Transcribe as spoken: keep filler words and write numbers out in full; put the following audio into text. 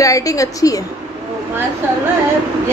Writing अच्छी है। माशाअल्लाह।